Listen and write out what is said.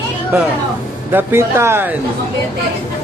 Dapitan.